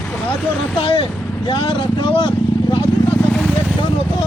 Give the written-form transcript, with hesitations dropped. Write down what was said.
हा जो रस्ता आहे, या रस्त्यावर राजूर तालुक्यातून 1 टन होतो.